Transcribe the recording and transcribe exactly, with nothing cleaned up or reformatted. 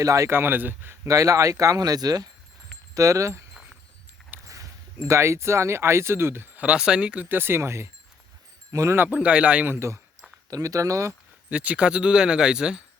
गाईला आई का म्हणायचं? गाईला आई का म्हणायचं? तर गाईचं आणि आईचं दूध रासायनिकरित्या सेम आहे, म्हणून आपण गाईला आई म्हणतो. तर मित्रांनो, जे चिकाचं दूध आहे ना गाईचं.